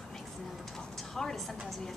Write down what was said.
What makes the number talk hard is sometimes we have